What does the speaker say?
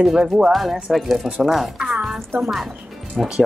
ele vai voar, né? Será que vai funcionar? Ah, tomara. Aqui, ó.